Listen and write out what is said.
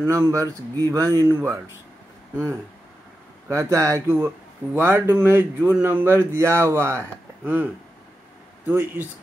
Numbers given in words. कहता है कि वर्ड में जो नंबर दिया हुआ है, तो इस।